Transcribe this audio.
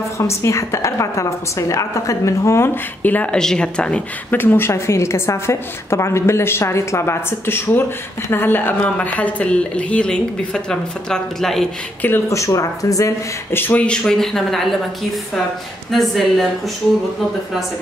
3500 حتى 4000 بصيلة أعتقد من هون إلى الجهة الثانية. مثل ما شايفين الكثافة، طبعا بتبلش الشعر يطلع بعد 6 شهور. نحن هلا امام مرحلة ال healing، بفترة من الفترات بتلاقي كل القشور عم تنزل شوي شوي. نحن بنعلمها كيف تنزل القشور وتنظف راسها.